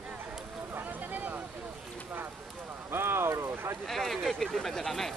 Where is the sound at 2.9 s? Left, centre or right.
Right.